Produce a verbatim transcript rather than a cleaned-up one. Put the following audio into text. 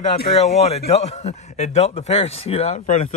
Down three oh one and dump, and dump the parachute out in front of the.